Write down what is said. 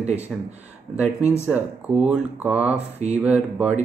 That means cold, cough, fever, body.